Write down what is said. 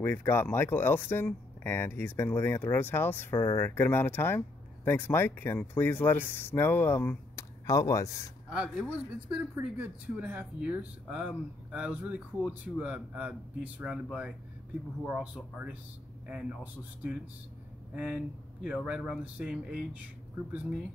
We've got Michael Elston, and he's been living at the Rose House for a good amount of time. Thanks, Mike, and please let us know how it was. It's been a pretty good 2.5 years. It was really cool to be surrounded by people who are also artists and also students, and you know, right around the same age group as me.